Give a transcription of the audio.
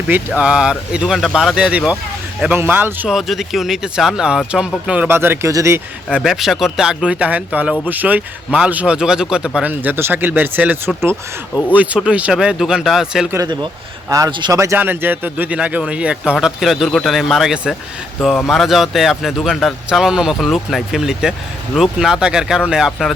Fit. আর এই দোকানটা ভাড়া দিয়ে দিব এবং মাল সহ যদি কেউ নিতে চান, চম্পকনগর বাজারে কেউ যদি ব্যবসা করতে আগ্রহী থাকেন তাহলে অবশ্যই মাল সহ যোগাযোগ করতে পারেন। যেহেতু শাকিল ভাইয়ের ছেলে ছোটো, ওই ছোটো হিসাবে দোকানটা সেল করে দেব। আর সবাই জানেন যেহেতু 2 দিন আগে উনি একটা হঠাৎ করে দুর্ঘটনায় মারা গেছে, তো মারা যাওয়াতে আপনি দোকানটা চালানোর মতন লোক নাই ফ্যামিলিতে, লোক না থাকার কারণে আপনারা।